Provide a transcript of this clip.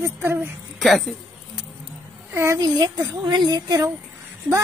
बिस्तर में। कैसे? अभी लेते रहो, मैं लेते रहूं।